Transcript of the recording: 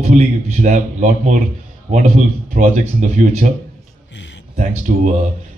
Hopefully we should have a lot more wonderful projects in the future. Thanks to